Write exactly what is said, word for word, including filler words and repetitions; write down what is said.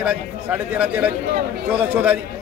जी, साढ़े तेरह, तेरह जी, चौदह, चौदह जी।